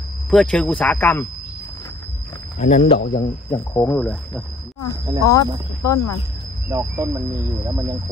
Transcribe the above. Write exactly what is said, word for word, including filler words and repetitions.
เพื่อเชิงอุตสาหกรรม อันนั้นดอกยังยังโค้งอยู่เลย อ๋อต้นมัน ดอกต้นมันมีอยู่แล้วมันยัง